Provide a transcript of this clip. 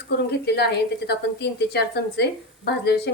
करून घेतलेलं आहे. त्याच्यात आपण 3 ते 4 चमचे भाजलेले.